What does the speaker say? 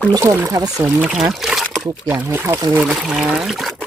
คุณผู้ชมนะคะผสมนะคะ ทุกอย่างให้เข้ากันเลยนะคะ